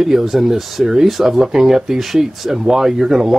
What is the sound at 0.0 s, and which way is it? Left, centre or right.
Speech, centre.